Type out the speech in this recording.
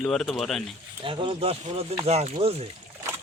তো বড় নেই। এখনো 10-15 দিন যাক বুঝলি।